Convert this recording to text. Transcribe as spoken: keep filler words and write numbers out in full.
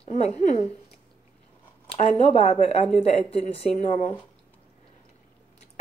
I'm like, hmm, I know about it, but I knew that it didn't seem normal.